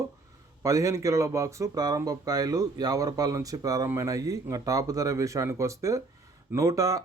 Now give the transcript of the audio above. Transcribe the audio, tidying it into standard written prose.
15 కిలోల బాక్సు ప్రారంభ కాయలు 50 రూపాయల నుంచి ప్రారంభమైనాయి. ఇంకా టాప్ ధర విషయానికి వస్తే నూట